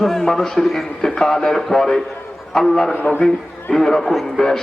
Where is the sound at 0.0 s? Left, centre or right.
Centre.